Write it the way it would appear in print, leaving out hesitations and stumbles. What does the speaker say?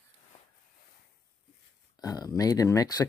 Made in Mexico.